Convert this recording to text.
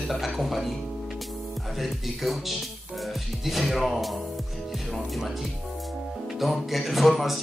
Accompagné avec des coachs في différentes thématiques. Donc ال formation.